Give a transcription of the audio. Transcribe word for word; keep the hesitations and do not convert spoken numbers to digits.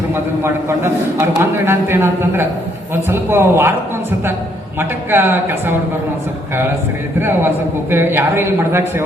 ಮೊದಲು ಮಾಡ್ಕೊಂಡು ಅವ್ರಿಗೆ ಒಂದು ವಿನಂತಿ ಏನಂತಂದ್ರೆ, ಒಂದ್ ಸ್ವಲ್ಪ ವಾರಕ್ಕೆ ಒಂದ್ಸತ ಮಠಕ್ಕ ಕಸ ಹೊಡ್ದವ್ರನ್ನ ಒಂದ್ ಸ್ವಲ್ಪ ಕಳಸ್ರಿ ಇದ್ರೆ ಒಂದ್ ಸ್ವಲ್ಪ ಉಪಯೋಗ. ಯಾರು ಇಲ್ಲಿ ಮಠದಾಗ ಸೇವೆ.